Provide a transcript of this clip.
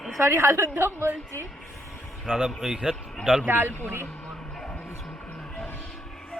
Sorry আলুর দম বলছি, রাধা এই ডালপুরি। ডালপুরি।